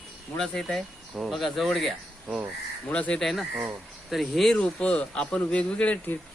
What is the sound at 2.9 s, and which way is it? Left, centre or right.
Speech, left.